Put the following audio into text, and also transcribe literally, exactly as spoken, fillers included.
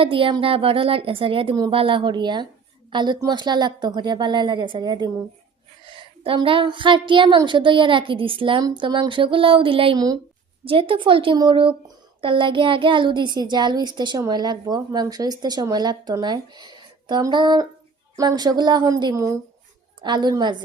দিয়ে আমরা আবারও লাড়িয়া সারিয়া দিমু বালা হরিয়া, আলুত মশলা লাগতো হরিয়া বালা লাড়িয়া সারিয়া দিমু। তো আমরা খাটিয়া মাংস দইয়া রাখি দিছিলাম, তো মাংসগুলাও দিলাইমু। যেহেতু পোলট্রি মোরগ তার লাগে আগে আলু দিছি, যে আলু ইসতে সময় লাগবো, মাংস ইসতে সময় লাগতো না। তো আমরা মাংসগুলো এখন দিমু আলুর মাঝে।